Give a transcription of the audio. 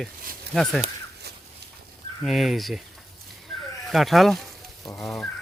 ঠিক আছে, এই যে কাঁঠাল।